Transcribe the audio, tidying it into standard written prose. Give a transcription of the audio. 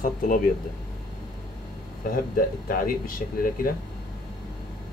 الخط الأبيض ده. فهبدأ التعريق بالشكل ده كده.